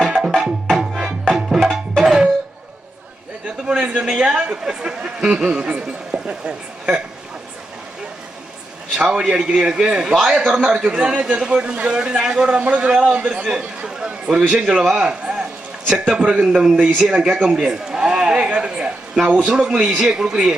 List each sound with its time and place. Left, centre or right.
0.0 s music: centre
3.7 s a sound: centre
4.3 s speech: centre
9.0 s a man's voice: centre
10.2 s a man's voice: centre
16.8 s a man's voice: centre
19.9 s a man's voice: centre